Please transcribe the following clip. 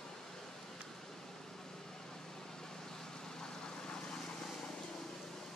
(no speech)